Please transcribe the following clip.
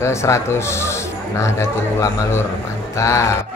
Ke-100 Nahdlatul Ulama lur, mantap.